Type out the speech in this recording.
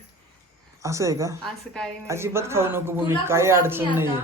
असं आहे का? असं काही नाही. अजिबात खाऊ नको भूमी, काही अडचण नाही.